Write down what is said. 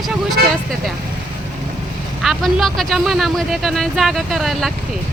अशा गोष्टी असते त्या. आपण लोकांच्या मनामध्ये का नाही जागा करायला लागते.